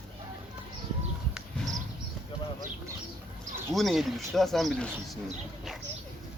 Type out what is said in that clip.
Bu neydi Büşra? Sen biliyorsun ismini.